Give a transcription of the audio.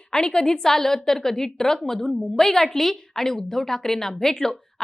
आणि कधी चालत तर कधी ट्रकमधून मुंबई गाठली आणि उद्धव ठाकरेंना भेटलो.